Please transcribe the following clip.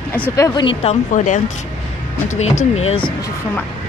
É super bonitão por dentro. Muito bonito mesmo. Deixa eu filmar.